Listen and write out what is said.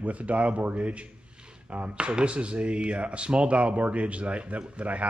With a dial bore gauge. So this is a small dial bore gauge that I have.